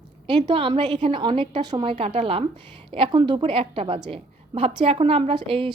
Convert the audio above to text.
এই তো আমরা এখানে অনেকটা সময় কাটালাম। এখন দুপুর 1টা বাজে। ভাবছি এখন আমরা এই